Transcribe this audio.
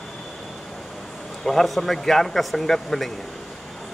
वो हर समय ज्ञान का संगत में नहीं है।